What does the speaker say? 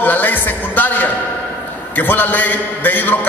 La ley secundaria, que fue la ley de hidrocarburos.